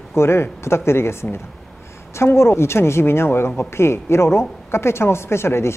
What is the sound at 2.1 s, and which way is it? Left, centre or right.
Speech, left.